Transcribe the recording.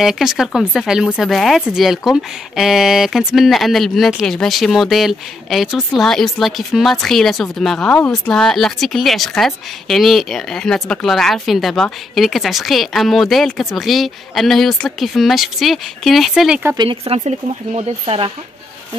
كنشكركم بزاف على المتابعات ديالكم. كنتمنى ان البنات اللي عجبها شي موديل يوصلها كيف ما تخيلاتو في دماغها ويوصلها l'article اللي عشقات. يعني حنا تبارك الله راه عارفين دابا، يعني كتعشقي un modèle كتبغي انه يوصلك كيف ما شفتيه. كاين حتى les capes، يعني كنت غنسى لكم واحد الموديل الصراحة.